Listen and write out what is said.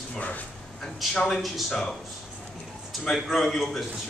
Tomorrow and challenge yourselves to make growing your business.